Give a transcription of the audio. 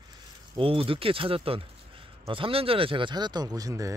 오후 늦게 찾았던 3년 전에 제가 찾았던 곳인데.